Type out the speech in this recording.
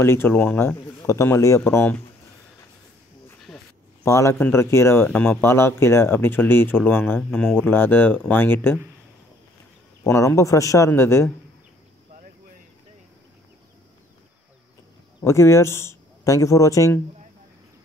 சொல்லுவாங்க, கொத்தமல்லி. அப்புறம் பாலாக்குன்ற கீரை, நம்ம பாலாக்கீரை அப்படின்னு சொல்லி சொல்லுவாங்க நம்ம ஊரில். அதை வாங்கிட்டு போனோம். ரொம்ப ஃப்ரெஷ்ஷாக இருந்தது. Okay viewers, thank you for வாட்சிங்.